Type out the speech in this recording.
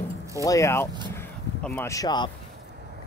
Layout of my shop.